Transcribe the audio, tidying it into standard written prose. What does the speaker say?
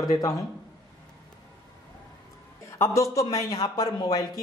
देता हूं। अब दोस्तों मैं यहाँ पर मोबाइल की